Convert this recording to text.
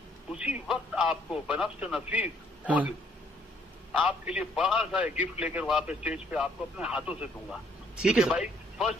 उसी वक्त आपको बनफ्स नफीस खुद आपके लिए बड़ा सा गिफ्ट लेकर वहाँ पे स्टेज पे आपको अपने हाथों से दूंगा। ठीक है सर। भाई, फर्स्ट।